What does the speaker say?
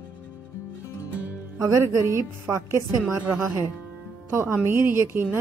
अगर गरीब फाके से मर रहा है तो अमीर यकीनन।